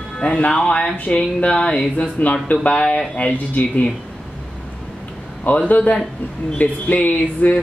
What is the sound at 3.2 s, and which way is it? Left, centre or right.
Speech, left.